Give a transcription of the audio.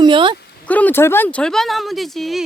그러면 절반 절반 하면 되지.